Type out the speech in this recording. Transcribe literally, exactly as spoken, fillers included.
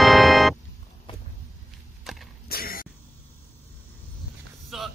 Suck.